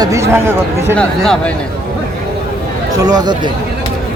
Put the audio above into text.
20 ভাঙে কত? 20-এর নিচে? না ভাই, না। 16,000 দে।